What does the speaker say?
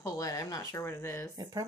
Pull it. I'm not sure what it is. It probably.